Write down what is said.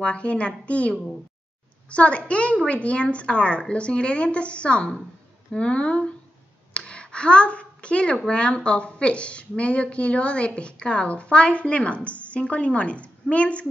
Nativo. So the ingredients are, los ingredientes son half kilogram of fish, medio kilo de pescado, 5 lemons, 5 limones, minced.